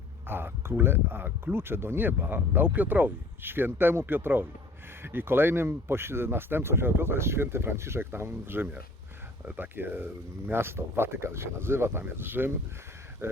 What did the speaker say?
A klucze do nieba dał Piotrowi, świętemu Piotrowi. I kolejnym następcą świętego Piotra jest święty Franciszek tam w Rzymie. Takie miasto, Watykan się nazywa, tam jest Rzym.